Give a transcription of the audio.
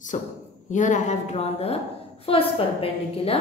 So here I have drawn the first perpendicular.